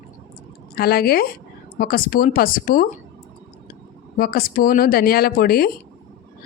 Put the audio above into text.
అలాగే ఒక స్పూన్ పసుపు, ఒక స్పూను ధనియాల పొడి.